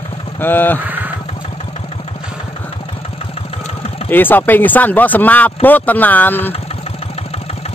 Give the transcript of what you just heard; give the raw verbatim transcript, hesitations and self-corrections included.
Eh. Iso pingsan, Bos, semaput tenan.